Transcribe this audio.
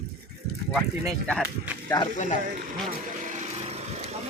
वाटी नाही, star star पण आहे.